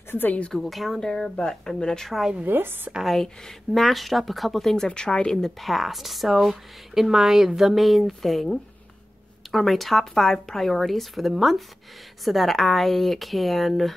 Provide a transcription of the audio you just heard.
Since I use Google Calendar, but I'm gonna try this. I mashed up a couple things I've tried in the past. So in my The Main Thing are my top 5 priorities for the month so that I can